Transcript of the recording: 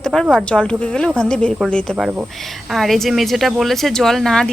পারবো, আর জল ঢুকে গেলে ওখান দিয়ে বের করে দিতে পারবো। আর এই যে মেঝেটা বলেছে জল না।